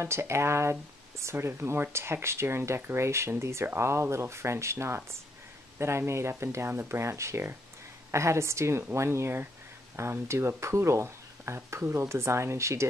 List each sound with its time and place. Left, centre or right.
0.0 s speech: right